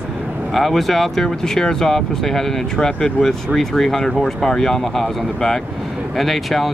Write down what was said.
I was out there with the sheriff's office. They had an Intrepid with three 300 horsepower Yamahas on the back, and they challenged.